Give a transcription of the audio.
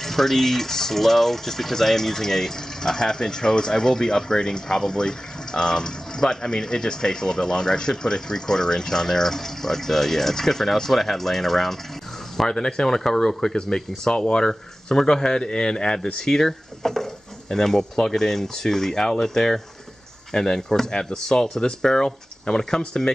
Pretty slow just because I am using a half-inch hose. I will be upgrading probably, but I mean, it just takes a little bit longer. I should put a 3/4 inch on there, but yeah, it's good for now. It's what I had laying around. All right, the next thing I want to cover real quick is making salt water. So I'm gonna go ahead and add this heater, and then we'll plug it into the outlet there, and then of course add the salt to this barrel. Now when it comes to